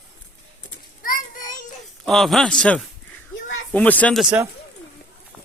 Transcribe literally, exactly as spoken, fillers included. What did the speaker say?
Ben böyle Abi ha sev. Umut sen de sev.